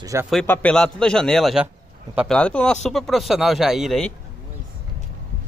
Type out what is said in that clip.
Já foi empapelado toda a janela já. Empapelado pelo nosso super profissional Jair aí.